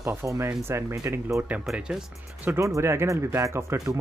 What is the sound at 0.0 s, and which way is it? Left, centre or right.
Speech, right.